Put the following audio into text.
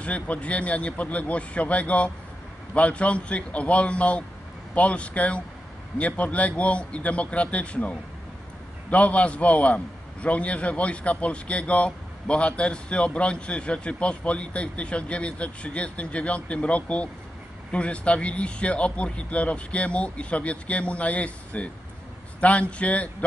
Podziemia niepodległościowego, walczących o wolną Polskę, niepodległą i demokratyczną. Do Was wołam, żołnierze Wojska Polskiego, bohaterscy obrońcy Rzeczypospolitej w 1939 roku, którzy stawiliście opór hitlerowskiemu i sowieckiemu najeźdźcy. Stańcie do